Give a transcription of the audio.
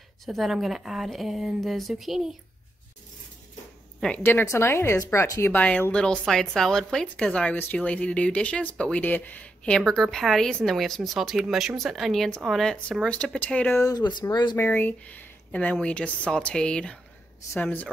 So then I'm gonna add in the zucchini. All right, dinner tonight is brought to you by Little Side Salad Plates because I was too lazy to do dishes, but we did hamburger patties, and then we have some sauteed mushrooms and onions on it, some roasted potatoes with some rosemary, and then we just sauteed some,